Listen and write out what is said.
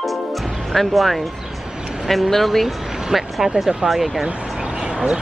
I'm blind. I'm literally, my contacts are foggy again.